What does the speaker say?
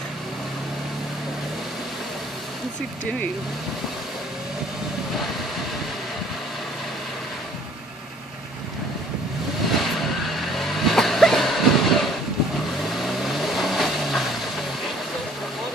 What's he doing?